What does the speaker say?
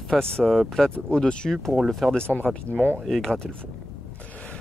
Face plate au-dessus pour le faire descendre rapidement et gratter le fond.